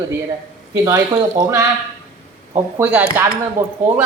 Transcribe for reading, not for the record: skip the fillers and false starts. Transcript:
ก็ดีนะพี่หน่อยคุยกับผมนะ ผมคุยกับอาจารย์มาหมดโค้งแล้ว